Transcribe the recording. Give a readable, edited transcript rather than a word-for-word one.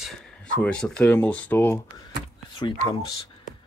So it's a thermal store, 3 pumps.